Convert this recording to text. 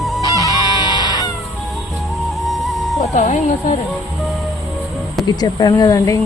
పోతావా ఇంకోసారి? చెప్పాను కదండి.